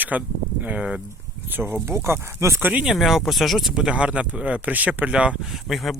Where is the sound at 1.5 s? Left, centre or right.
Right.